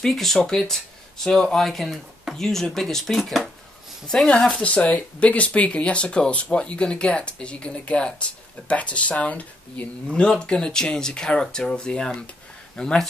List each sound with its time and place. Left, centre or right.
0.0 s speech: centre
4.1 s speech: centre
10.1 s speech: centre